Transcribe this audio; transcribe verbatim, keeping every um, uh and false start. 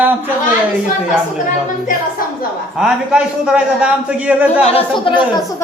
आमच्याच येतंय आधी स्वतः सुधरा, मग अंगलट बाजूला. त्याला समजावा. आम्ही काय सुधारायचं आता, आमचं गेलं झालं तुम्हाला सुधरवता संपलं. सुधरवता.